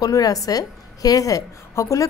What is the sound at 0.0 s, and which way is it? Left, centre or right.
A woman's voice, left.